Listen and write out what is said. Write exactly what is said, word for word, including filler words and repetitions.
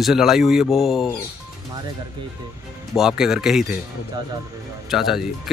जिनसे लड़ाई हुई है वो हमारे घर के ही थे। वो आपके घर के ही थे? चाचा थे। चाचा जी।